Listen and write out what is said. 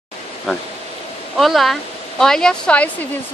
Vai. Olá, olha só esse visual.